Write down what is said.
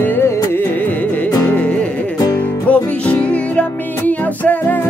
Vou vestir a minha seresta.